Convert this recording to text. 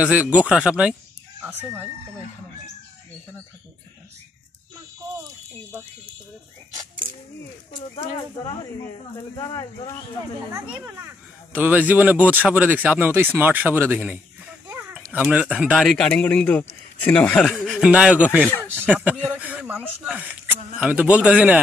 কাছে গোখরা সাপ নাই? আছে ভাই, তবে এখানে নাই, এখানে থাকে, এখানে আছে। তবে ভাই জীবনে বহুত সাপুরে দেখছি, আপনার মতো স্মার্ট সাপুরে দেখি নাই। আপনার দাড়ি কাটিং কাটিং তো সিনেমার নায়কও ফেল। সাপুরিয়ারা কি ভাই মানুষ না? আমি তো বলতেছি না।